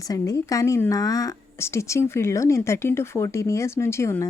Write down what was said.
అండి. కానీ నా స్టిచ్చింగ్ ఫీల్డ్లో నేను 13 to 14 years నుంచి ఉన్నాను.